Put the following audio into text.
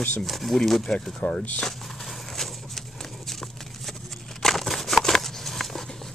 Here's some Woody Woodpecker cards.